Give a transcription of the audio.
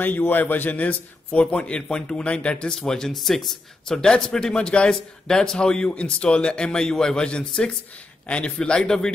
MIUI version is 4.8.29, that is version 6. So that's pretty much, guys, that's how you install the MIUI version 6. And if you like the video,